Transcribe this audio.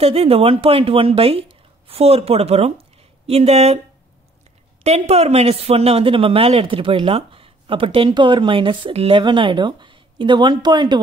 அடுத்தது இந்த 1.1 பை 4 போட போகிறோம். இந்த 10 பவர் மைனஸ் 1 வந்து நம்ம மேலே எடுத்துகிட்டு போயிடலாம். அப்போ 10 பவர் மைனஸ் 11 ஆகிடும். இந்த 1.